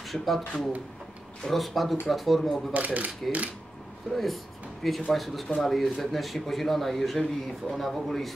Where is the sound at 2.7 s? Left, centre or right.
Right.